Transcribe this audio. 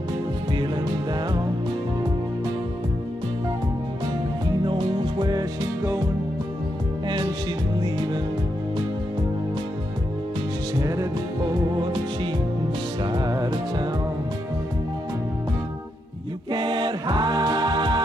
Feeling down. But he knows where she's going and she's leaving. She's headed for the cheating side of town. You can't hide.